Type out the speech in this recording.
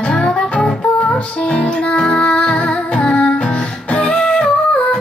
가져갈 것도 없이 나.